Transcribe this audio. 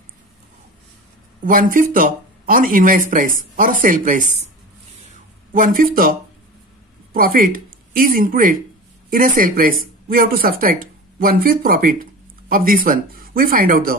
1/5 on invoice price or sale price. 1/5 profit is included in a sale price. We have to subtract 1/5 profit of this one. We find out the.